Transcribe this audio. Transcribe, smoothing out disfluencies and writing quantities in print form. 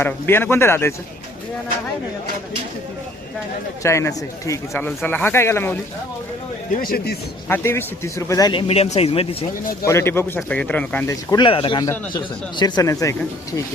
बरं, बियाणं कोणतं दादाचं? चायनाचं आहे. ठीक आहे, चालेल चला. हा काय गेला माऊली? 2330. हा 2330 रुपये झाले. मीडियम साईज मध्येच आहे. क्वालिटी बघू शकता मित्रांनो कांद्याची. कुठला दादा कांदा? शिरसण्याचा आहे का? ठीक आहे.